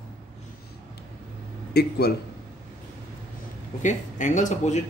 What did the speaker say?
equal. Okay, angles opposite.